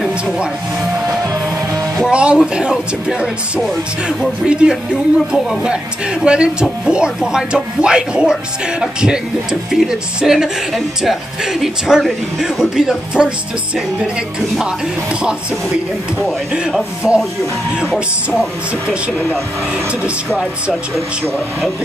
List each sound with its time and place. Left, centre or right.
2.0 s speech: centre
17.0 s speech: centre
19.1 s speech: centre